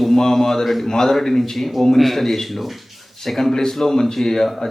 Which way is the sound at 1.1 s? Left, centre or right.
Centre.